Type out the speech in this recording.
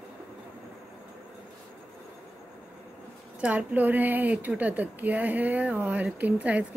4 floor हैं, एक छोटा तकिया है और किंग साइज़।